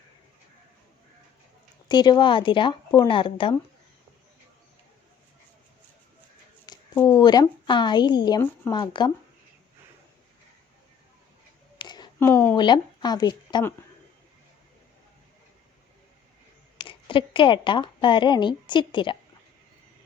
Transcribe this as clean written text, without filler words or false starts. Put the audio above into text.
Thiruvathira, Punartham, Pooram, Ayilyam, Makam, Moolam, Avittam, Thrikketta, Bharani, Chithira.